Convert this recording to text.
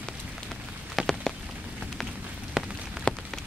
(no speech)